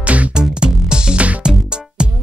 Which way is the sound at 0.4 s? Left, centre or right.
Right.